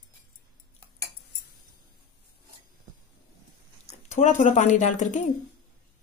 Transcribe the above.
थोड़ा थोड़ा पानी डाल करके।